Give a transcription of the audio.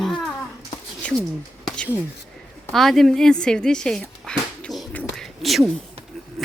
Çum, çum. Adem'in en sevdiği şey. Çum, çum.